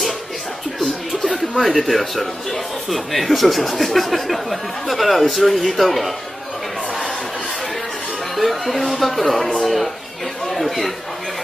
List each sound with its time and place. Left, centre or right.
1.4 s speech: centre
8.4 s speech: centre